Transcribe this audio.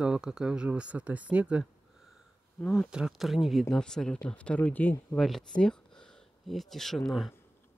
Какая уже высота снега. Но трактора не видно абсолютно. Второй день валит снег и тишина.